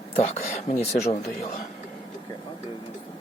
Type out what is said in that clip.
Так, мені це вже надоело.